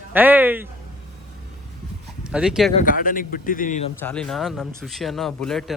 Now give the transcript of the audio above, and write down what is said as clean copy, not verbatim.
ಏಯ್, ಅದಕ್ಕೆ ಗಾರ್ಡನಿಗೆ ಬಿಟ್ಟಿದ್ದೀನಿ ನಮ್ಮ ಚಾರ್ಲಿನ. ನಮ್ಮ ಸುಶಿಯನ್ನ ಬುಲೆಟ್.